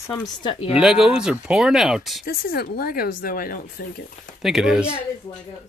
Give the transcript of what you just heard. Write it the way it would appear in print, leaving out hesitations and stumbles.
Some stuff. Yeah. Legos are pouring out. This isn't Legos, though, I don't think it. I think it is. Yeah, it is Legos.